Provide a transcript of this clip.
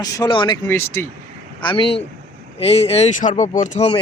আসলে অনেক মিষ্টি। আমি এই সর্বপ্রথম।